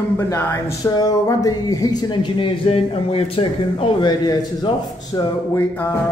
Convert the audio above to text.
Number 9. So we had the heating engineers in and we have taken all the radiators off. So we are